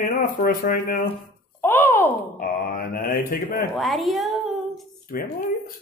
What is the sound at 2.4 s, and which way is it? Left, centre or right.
Speech, left.